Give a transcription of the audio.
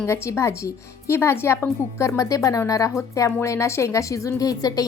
शेंगाची भाजी. ही भाजी आपण कुकरमध्ये बनवणार आहोत, त्यामुळे ना शेंगा शिजून घ्यायचं.